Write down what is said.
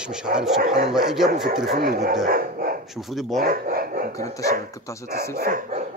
مش عارف سبحان الله إيه جابه في التليفون من قدام، مش المفروض يبقى ورا؟ ممكن انت عشان ركبت عصاية السيلفي.